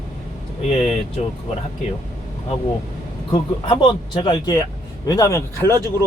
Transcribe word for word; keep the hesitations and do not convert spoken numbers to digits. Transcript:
예, 저 그걸 할게요. 하고 그, 그 한번 제가 이렇게 왜냐하면 갈라지고로.